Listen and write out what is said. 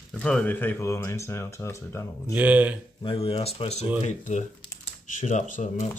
There'll probably be people on the internet who'll tell us we've done all this. Yeah. Maybe we are supposed to heat the shit up so it melts.